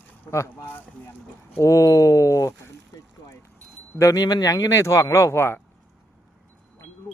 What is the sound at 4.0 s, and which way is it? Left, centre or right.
Speech, left.